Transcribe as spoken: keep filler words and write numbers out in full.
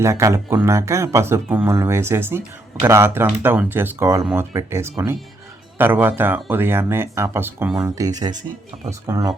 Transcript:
ఇలా కలుపుకున్నాక పసుపు కొమ్ములను వేసేసి ఒక రాత్రి అంతా ఉంచేసుకోవాలి మూత పెట్టేసుకొని. తర్వాత ఉదయాన్నే ఆ పసుపు కొమ్ములను తీసేసి ఆ పసుపు కొమ్ములను.